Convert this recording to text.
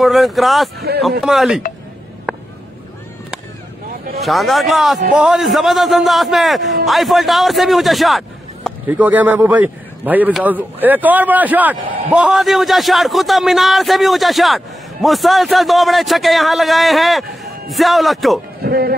Cross Ali, शानदार class, बहुत ही जबरदस्त अंदाज में आईफल टावर से भी ऊंचा शॉट। ठीक हो गया महबूब भाई। भाई अभी एक और बड़ा शॉट, बहुत ही ऊंचा शॉट, कुतुब मीनार से भी ऊंचा शॉट। मुसलसल दो बड़े छक्के यहां लगाए हैं जियाउल हक को।